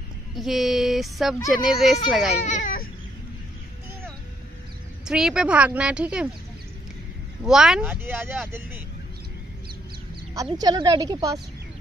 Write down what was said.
ये सब जने रेस लगाएंगे। 3 पे भागना है, ठीक है? 1। आजा जल्दी। अभी चलो डैडी के पास।